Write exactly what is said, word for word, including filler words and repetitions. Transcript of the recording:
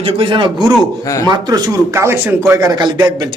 যে কইছে না গুরু, হ্যাঁ। মাত্র শুরু, কালেকশন কয় কারে খালি দেখবেন।